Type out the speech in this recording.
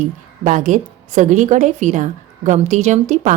बागेत सगळीकडे फिरा, गमतीजमती.